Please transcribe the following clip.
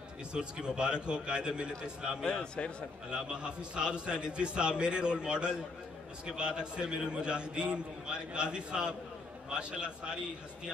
इस उर्स की मुबारक हो। कायद मिल्लत इस्लामिया अल्लामा हाफिज़ साद हुसैन रिज़वी साहब मेरे रोल मॉडल, उसके बाद अक्सर अमीरुल मुजाहिदीन हमारे काजी साहब, माशाअल्लाह सारी हस्तियाँ।